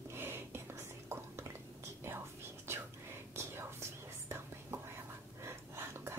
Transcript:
E no segundo link é o vídeo que eu fiz também com ela lá no canal.